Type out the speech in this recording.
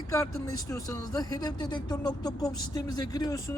Kartını istiyorsanız da hedefdedektör.com sitemize giriyorsunuz.